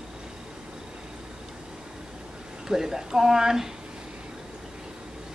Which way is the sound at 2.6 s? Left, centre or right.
Centre.